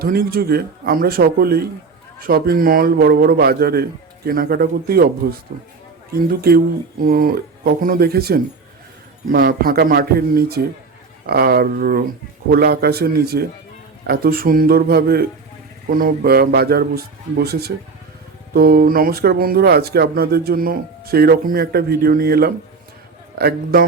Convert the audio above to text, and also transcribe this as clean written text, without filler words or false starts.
আধুনিক যুগে আমরা সকলেই শপিং মল, বড় বড় বাজারে কেনাকাটা করতেই অভ্যস্ত, কিন্তু কেউ কখনো দেখেছেন ফাঁকা মাঠের নিচে আর খোলা আকাশের নিচে এত সুন্দরভাবে কোনো বাজার বসেছে? তো নমস্কার বন্ধুরা, আজকে আপনাদের জন্য সেই রকমই একটা ভিডিও নিয়ে এলাম। একদম।